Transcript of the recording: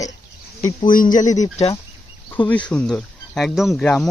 এই পুইনজালি দ্বীপটা খুবই সুন্দর, একদম গ্রাম্য।